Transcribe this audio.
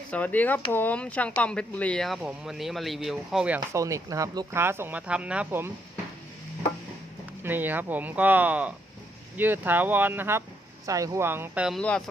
สวัสดีครับผมช่างต้อมเพชรบุรีนะครับผมวันนี้มารีวิวข้อเหวี่ยงโซนิกนะครับ ลูกค้าส่งมาทำนะครับผม นี่ครับผมก็ ยืดถาวรนะครับ ใส่ห่วงเติมลวด